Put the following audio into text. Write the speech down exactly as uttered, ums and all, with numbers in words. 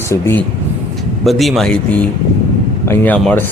સુધી બધી માહિતી અહીંયા મળશે.